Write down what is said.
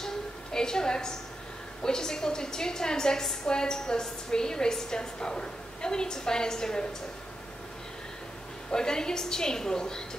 H of x, which is equal to 2 times x squared plus 3 raised to 10th power. And we need to find its derivative. We're going to use chain rule to